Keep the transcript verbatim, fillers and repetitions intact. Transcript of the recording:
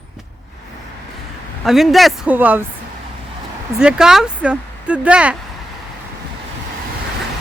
А він де сховався? Злякався? Ти де?